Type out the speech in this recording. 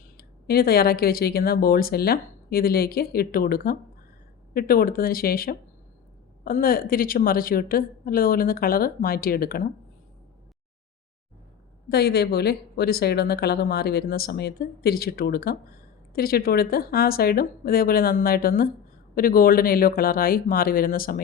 ഇനി തയ്യാറാക്കി വെച്ചിരിക്കുന്ന ബോൾസ് എല്ലാം ഇതിലേക്ക് ഇട്ട് കൊടുക്കാം. ഇട്ട് കൊടുത്തതിന് ശേഷം ഒന്ന് തിരിച്ചും മറിച്ചും ഇട്ട് നല്ലതുപോലെ ഒന്ന് കളറ് മാറ്റിയെടുക്കണം. ഇതാ ഇതേപോലെ ഒരു സൈഡൊന്ന് കളറ് മാറി വരുന്ന സമയത്ത് തിരിച്ചിട്ട് കൊടുക്കാം. തിരിച്ചിട്ട് കൊടുത്ത് ആ സൈഡും ഇതേപോലെ നന്നായിട്ടൊന്ന് ഒരു ഗോൾഡൻ യെല്ലോ കളറായി മാറി വരുന്ന സമയത്ത്.